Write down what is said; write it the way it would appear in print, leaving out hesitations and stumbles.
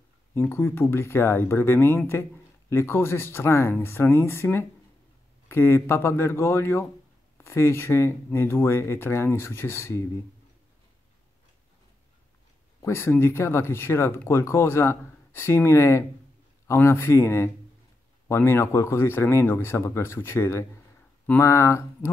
in cui pubblicai brevemente le cose strane, stranissime che Papa Bergoglio fece nei 2 e 3 anni successivi. Questo indicava che c'era qualcosa simile a una fine, o almeno a qualcosa di tremendo che stava per succedere, ma non